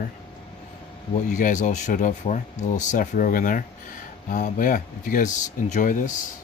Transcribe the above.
What you guys all showed up for. A little Seth Rogen there. But yeah, if you guys enjoy this,